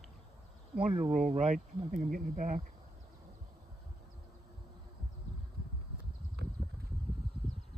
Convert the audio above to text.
Wanted to roll right. I think I'm getting it back.